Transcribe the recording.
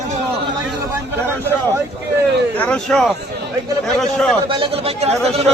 1300, 1300, 1300।